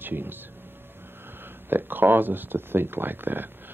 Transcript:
Teachings that cause us to think like that.